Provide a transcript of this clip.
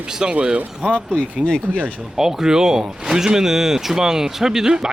비싼 거예요? 황학동이 굉장히 크게 하셔. 아, 그래요? 요즘에는 주방 설비들 많이